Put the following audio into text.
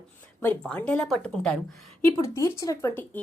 మరి వాణ్ణెలా పట్టుకుంటారు? ఇప్పుడు తీర్చినటువంటి ఈ